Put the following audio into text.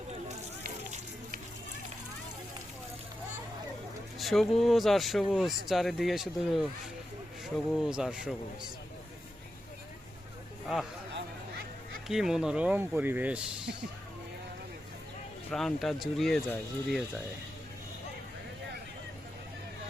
সবুজ আর সবুজ, চারিদিকে শুধু সবুজ আর সবুজ। আহ, কি মনোরম পরিবেশ, প্রাণটা জুড়িয়ে যায়, জুড়িয়ে যায়।